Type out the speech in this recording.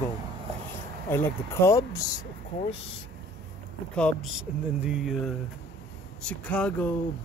I like the Cubs, of course. The Cubs, and then the Chicago.